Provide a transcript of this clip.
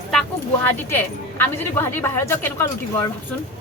তাকো গুৱাহাটীতে। আমি যদি গুৱাহাটীৰ বাহিৰত যাওঁ, কেনেকুৱা লুটিব আৰু ভাবচোন।